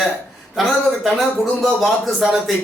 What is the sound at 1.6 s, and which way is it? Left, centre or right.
Speech, centre.